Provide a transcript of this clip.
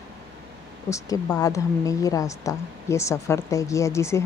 उसके बाद हमने ये रास्ता, ये सफ़र तय किया, जिसे।